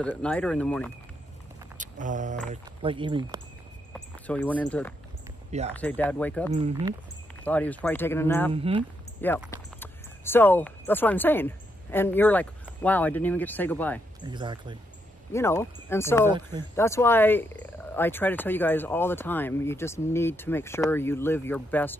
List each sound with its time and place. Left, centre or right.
0.0 s speech: centre
1.8 s speech: right
3.9 s speech: centre
8.5 s speech: right
9.5 s speech: centre
14.2 s speech: centre
15.3 s speech: centre